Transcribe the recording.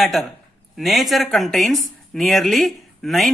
Matter. Nature contains nearly 9.